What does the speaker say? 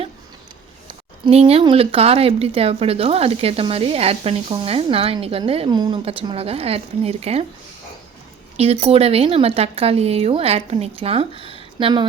நீங்கள் உங்களுக்கு காரம் எப்படி தேவைப்படுதோ அதுக்கேற்ற மாதிரி ஆட் பண்ணிக்கோங்க. நான் இன்றைக்கி வந்து 3 பச்சை மிளகாய் ஆட் பண்ணியிருக்கேன். இது கூடவே நம்ம தக்காளியையும் ஆட் பண்ணிக்கலாம். நம்ம.